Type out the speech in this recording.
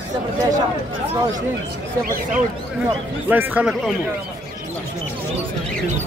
03 27 09. الله يسخر لك الأمور.